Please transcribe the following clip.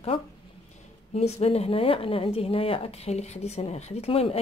هكا. بالنسبة لهنايا أنا عندي هنايا اكريليك، خديت المهم.